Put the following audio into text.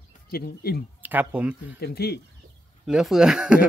กินอิ่ม ครับผม กินเต็มที่ เหลือเฟือ